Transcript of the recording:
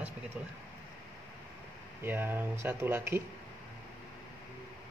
Begitulah. Yang satu lagi.